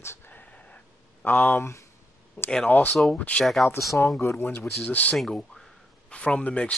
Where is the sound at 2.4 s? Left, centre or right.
Left.